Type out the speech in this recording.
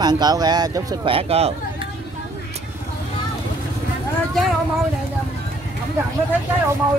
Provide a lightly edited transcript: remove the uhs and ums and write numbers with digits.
Ơn cô, chúc sức khỏe cô. Trái ô môi này không gần mới thấy trái ô môi.